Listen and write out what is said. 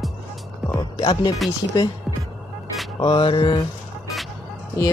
अपने पीसी पे। और ये।